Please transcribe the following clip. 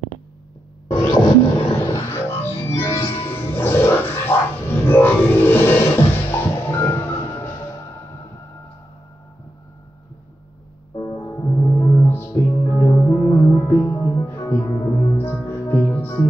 Must be no will be. Here is fantasy.